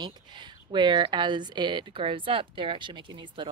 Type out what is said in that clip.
Where as it grows up, they're actually making these little